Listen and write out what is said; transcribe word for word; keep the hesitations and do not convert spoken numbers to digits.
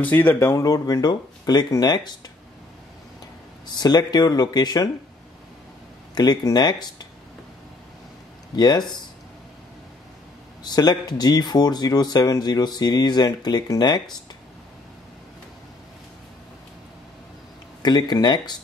See the download window, click next. Select your location, click next, yes. Select G four zero seven zero series and click next. Click next.